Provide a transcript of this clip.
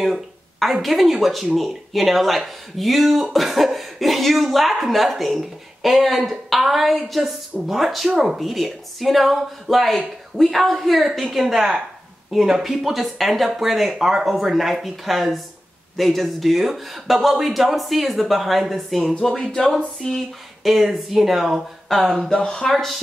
I've given you what you need, you know, like you lack nothing. And I just want your obedience, you know, like we out here thinking that, you know, people just end up where they are overnight because they just do. But what we don't see is the behind the scenes. What we don't see is, you know, the hardship.